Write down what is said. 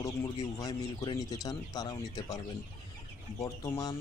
মোরগ মুরগি উভয় মিল করে নিতে চান তারাও নিতে পারবেন। বর্তমান।